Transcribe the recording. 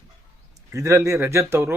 ಇದರಲ್ಲಿ ರಜತ್ ಅವರು.